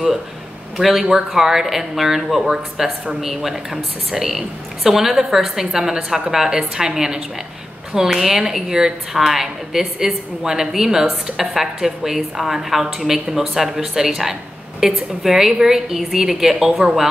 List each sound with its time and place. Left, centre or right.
0.7 s a woman's voice: centre
2.5 s a woman's voice: centre